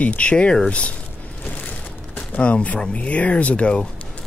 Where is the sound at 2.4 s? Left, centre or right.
Left.